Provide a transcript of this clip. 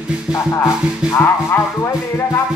เอาดูให้ดีนะครับ